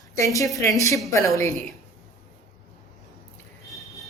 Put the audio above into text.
त्यांची फ्रेंडशिप बनवलेली आहे.